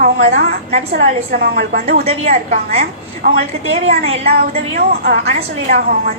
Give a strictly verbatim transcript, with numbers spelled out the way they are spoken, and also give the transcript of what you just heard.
அவங்க தான் நபி ஸல்லல்லாஹு அலைஹி வஸல்லம் அவங்களுக்கு வந்து உதவியாக இருக்காங்க. அவங்களுக்கு தேவையான எல்லா உதவியும் அனஸ் ரலியல்லாஹு அவங்க வந்து.